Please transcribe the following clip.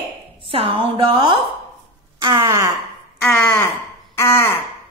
Sound of A, A, A.